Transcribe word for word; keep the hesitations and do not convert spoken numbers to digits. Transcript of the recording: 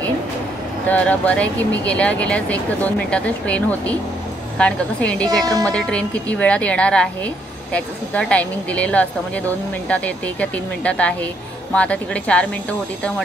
तर बरं आहे की मी गेल्या गेल्याच एक दोन मिनटातच ट्रेन होती, कारण का कसं इंडिकेटरमध्ये ट्रेन किती वेळात येणार आहे त्याचंसुद्धा टायमिंग दिलेलं असतं, म्हणजे दोन मिनटात येते किंवा तीन मिनटात आहे. मग आता तिकडे चार मिनटं होती तर.